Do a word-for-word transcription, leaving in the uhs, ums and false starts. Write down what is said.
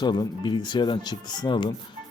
Alın, bilgisayardan çıktısını alın.